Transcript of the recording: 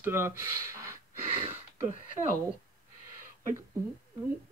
The hell? Like,